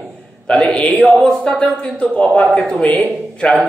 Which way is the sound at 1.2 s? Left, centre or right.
Centre.